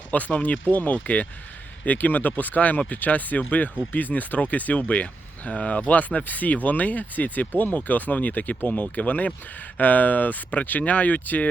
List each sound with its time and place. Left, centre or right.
0.1 s speech: left